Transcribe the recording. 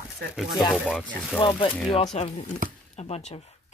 It's the whole box is gone. Well, but you also have a bunch of